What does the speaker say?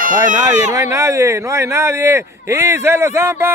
No hay nadie, no hay nadie, no hay nadie. Y se lo zampa.